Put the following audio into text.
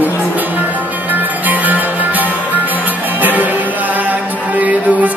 I never liked to play those.